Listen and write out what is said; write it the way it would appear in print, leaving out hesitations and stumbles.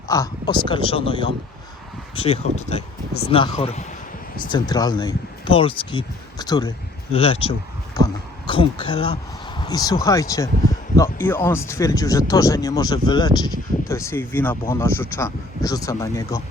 A oskarżono ją, przyjechał tutaj znachor z centralnej Polski, który leczył pana Konkela. I słuchajcie, no i on stwierdził, że to, że nie może wyleczyć, to jest jej wina, bo ona rzuca na niego.